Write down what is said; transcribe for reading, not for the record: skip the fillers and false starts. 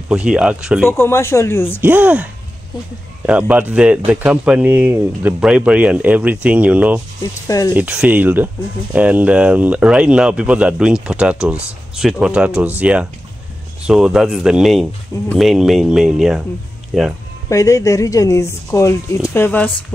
He actually For commercial use. Yeah. But the company, the bribery and everything, you know, It failed. It failed. And right now, people that are doing potatoes, sweet potatoes, yeah. So that is the main, main, main, main, yeah. By the way, the region is called, it favors.